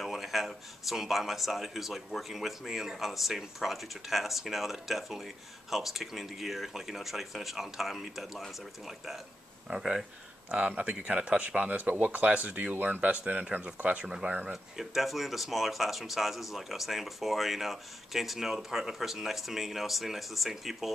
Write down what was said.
When I have someone by my side who's like working with me and on the same project or task, that definitely helps kick me into gear, like, try to finish on time, meet deadlines, everything like that. Okay. I think you kind of touched upon this, but what classes do you learn best in terms of classroom environment? Yeah, definitely the smaller classroom sizes, like I was saying before, getting to know the person next to me, sitting next to the same people.